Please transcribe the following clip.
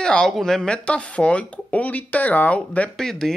Algo, né, metafórico ou literal, dependendo.